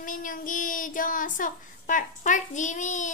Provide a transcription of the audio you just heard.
Min Yoongi, Jung Seok, Park Jimin.